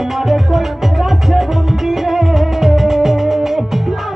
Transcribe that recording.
আমারে কই রাছে বন্দি রে।